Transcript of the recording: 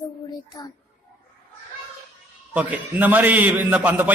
உடைத்தான். Okay, இந்த மாதிரி அந்த.